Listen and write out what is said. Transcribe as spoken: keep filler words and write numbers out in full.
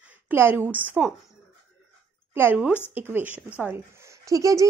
Clairaut's form, Clairaut's equation, sorry. ठीक है जी।